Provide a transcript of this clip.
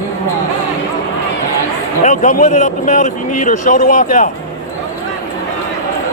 Hell, come with it up the mount if you need, or shoulder walk out.